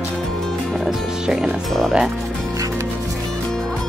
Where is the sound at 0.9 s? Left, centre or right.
Centre.